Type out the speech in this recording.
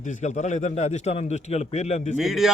తీసుకెళ్తారా, లేదంటే అధిష్టానం దృష్టికి వాళ్ళ పేర్లు ఏమైనా తీసుకెళ్తారా? మీడియా.